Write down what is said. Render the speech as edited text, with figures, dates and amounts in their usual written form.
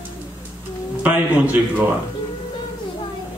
Bay Bondye glwa.